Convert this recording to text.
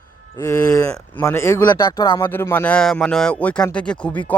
মানে এইগুলো ট্রাক্টর আমাদের মানে মানে ওইখান থেকে খুবই কম।